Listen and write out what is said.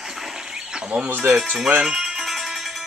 I'm almost there to win.